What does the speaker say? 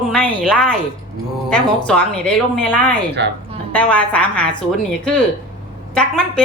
ในไลน์ โอ้ แต่62นี่ได้ลงในไลน์ ครับ แต่ว่า350นี่คือ จักมันเป็น